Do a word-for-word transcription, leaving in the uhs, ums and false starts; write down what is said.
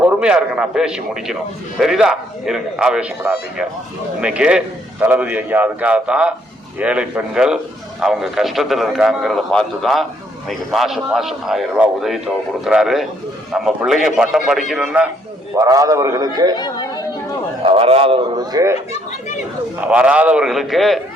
பொறுமையா இருங்க, நான் பேசி முடிக்கணும், தெரியுதா? இருங்க, ஆவேசப்படாதீங்க. இன்னைக்கு தளபதி ஐயா அதுக்காகத்தான் ஏழை பெண்கள் அவங்க கஷ்டத்தில் இருக்காங்கிறத பார்த்து தான் இன்னைக்கு மாசம் மாசம் ஆயிரம் ரூபாய் உதவித்தொகை கொடுக்குறாரு. நம்ம பிள்ளைங்க பட்டம் படிக்கணும்னா வராதவர்களுக்கு வராதவர்களுக்கு வராதவர்களுக்கு.